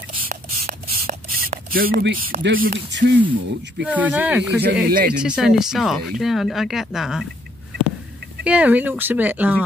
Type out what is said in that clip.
Don't rub it too much because no, it's only lead it is only soft. Yeah, I get that. Yeah, it looks a bit like.